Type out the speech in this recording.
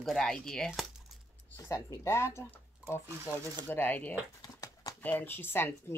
Good idea. She sent me that. Coffee is always a good idea. Then she sent me